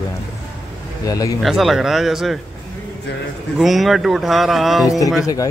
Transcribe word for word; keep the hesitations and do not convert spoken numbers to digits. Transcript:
यहाँ पे ये अलग ही मजे ले रहा है। ऐसा लग रहा है जैसे घूंघट उठा रहा हूँ तो इस तरीके मैं। से गाइस।